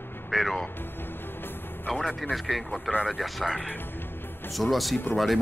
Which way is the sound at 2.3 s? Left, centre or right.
Centre.